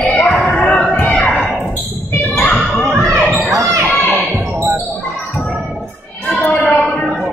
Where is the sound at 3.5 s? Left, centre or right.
Right.